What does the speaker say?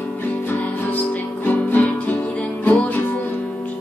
När hösten kommer, tiden går så fort.